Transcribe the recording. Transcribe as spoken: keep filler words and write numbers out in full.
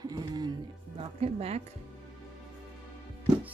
And lock it back.